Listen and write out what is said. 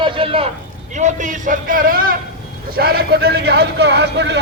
ಇಲ್ಲ. ಇವತ್ತು ಈ ಸರ್ಕಾರ ಶಾಲಾ ಕೊಠಡಿಗೆ ಯಾವ್ದಕ್ಕೂ ಹಾಸ್ಪಿಟಲ್.